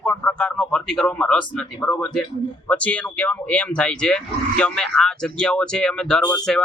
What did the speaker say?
પણ પ્રકારનો ભરતી કરવામાં રસ નથી, બરોબર છે. પછી એનું કહેવાનું એમ થાય છે કે અમે આ જગ્યાઓ છે, અમે દર વર્ષે.